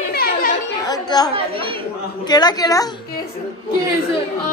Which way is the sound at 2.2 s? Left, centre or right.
Centre.